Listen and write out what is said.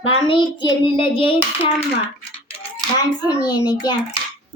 Bana hiç yenileceğin sen var. Ben seni yeneceğim.